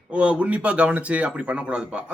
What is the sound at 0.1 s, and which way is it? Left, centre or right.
Speech, centre.